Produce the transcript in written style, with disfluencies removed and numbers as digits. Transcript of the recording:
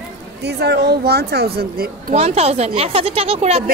These are all 1000. 1000, 1000 টাকা করে।